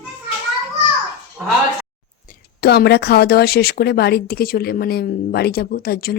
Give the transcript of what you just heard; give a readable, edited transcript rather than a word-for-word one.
তো আমরা খাওয়া দাওয়া শেষ করে বাড়ির দিকে চলে, মানে বাড়ি যাব, তার জন্য।